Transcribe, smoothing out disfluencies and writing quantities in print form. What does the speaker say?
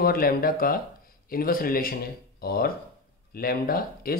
और लैम्डा का inverse relation है और लैम्डा is